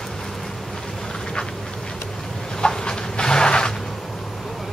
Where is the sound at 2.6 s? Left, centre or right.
Centre.